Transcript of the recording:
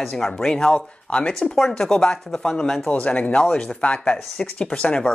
Our brain health, it's important to go back to the fundamentals and acknowledge the fact that 60% of our